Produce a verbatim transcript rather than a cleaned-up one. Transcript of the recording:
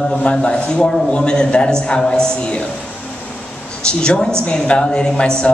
Of my life. You are a woman, and that is how I see you. She joins me in validating myself.